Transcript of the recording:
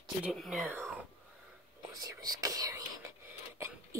Didn't know was he was carrying an